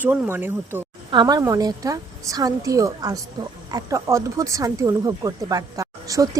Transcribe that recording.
মনে হতো। আমার মনে একটা শান্তিও আসতো, একটা অদ্ভুত শান্তি অনুভব করতে পারতাম। সত্যি।